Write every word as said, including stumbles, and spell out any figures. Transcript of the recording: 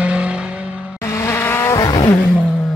(no speech)